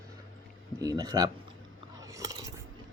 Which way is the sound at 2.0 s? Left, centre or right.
Centre.